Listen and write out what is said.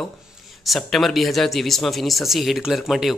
September 2023માં finish થશે head clerk માટે.